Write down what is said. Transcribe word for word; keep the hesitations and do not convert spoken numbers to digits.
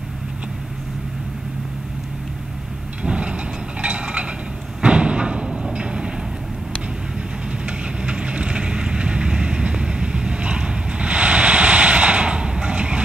(no speech)